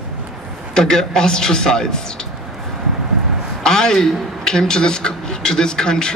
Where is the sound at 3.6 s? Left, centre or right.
Centre.